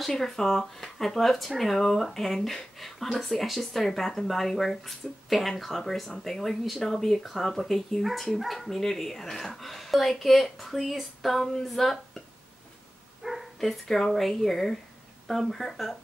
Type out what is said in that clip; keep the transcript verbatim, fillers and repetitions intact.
For fall, I'd love to know. And honestly, I should start a Bath and Body Works fan club or something. Like, we should all be a club, like a YouTube community. I don't know. If you like it, please thumbs up this girl right here. Thumb her up.